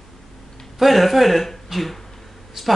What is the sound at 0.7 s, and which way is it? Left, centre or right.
Speech, centre.